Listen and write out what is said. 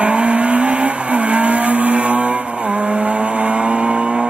(no speech)